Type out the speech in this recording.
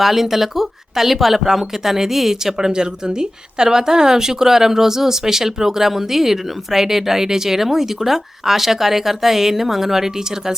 బాలింతలకు తల్లిపాల ప్రాముఖ్యత అనేది చెప్పడం జరుగుతుంది. తర్వాత శుక్రవారం రోజు స్పెషల్ ప్రోగ్రామ్ ఉంది, Friday dry day చేయడము. ఇది కూడా ఆశా కార్యకర్త, ఏఎన్ఎం, అంగన్వాడీ టీచర్ కలిసి.